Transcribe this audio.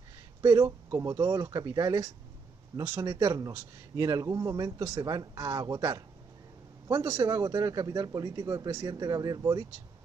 Pero, como todos los capitales, no son eternos y en algún momento se van a agotar. ¿Cuándo se va a agotar el capital político del presidente Gabriel Boric?